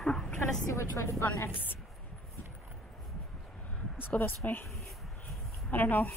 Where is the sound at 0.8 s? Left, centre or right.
Left.